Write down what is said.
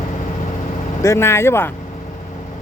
เดินนาใช่ป่ะ